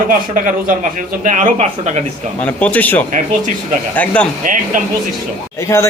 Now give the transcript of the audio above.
500 টাকা রোজার মাসের জন্য আরো 500 টাকা ডিসকাউন্ট, মানে 2500। হ্যাঁ, 2500 টাকা। একদম একদম 2500। এখানে।